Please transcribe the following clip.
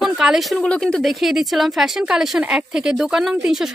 এখন কালেকশনগুলো কিন্তু দেখিয়ে দিচ্ছিলাম ফ্যাশন কালেকশন 1 থেকে, দোকান নং 300।